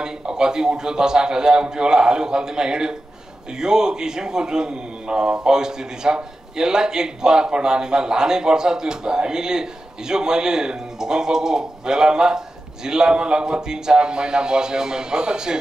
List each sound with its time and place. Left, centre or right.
0.0 s a man's voice: centre